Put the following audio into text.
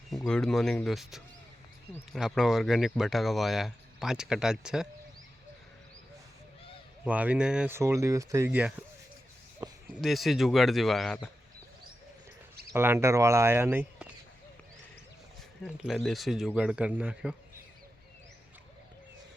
Good morning દોસ્ત. આપણા organic બટાકા વાયા, 5 કટા જ છે. વાવીને 16 દિવસ થઈ ગયા. દેશી જુગાડથી વાયા હતા, પ્લાન્ટરવાળા આવ્યા નહીં એટલે દેશી જુગાડ કરી નાખ્યો.